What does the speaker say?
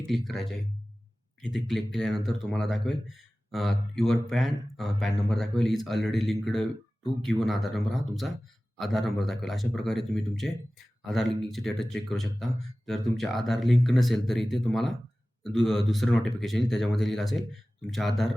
Click करायचे आहे. इथे क्लिक केल्यानंतर तुम्हाला दाखवेल your pan number दाखवेल, is already linked to given Aadhaar number. हा तुमचा आधार नंबर दाखवेल. अशा प्रकारे तुम्ही तुमचे आधार लिंकिंगचे स्टेटस चेक करू शकता. जर तुमचे आधार लिंक नसेल तर इथे तुम्हाला दुसरं नोटिफिकेशन येईल, त्याच्यामध्ये लिहिलं असेल तुमच्या आधार.